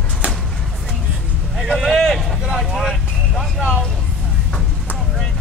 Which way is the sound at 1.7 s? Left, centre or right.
Centre.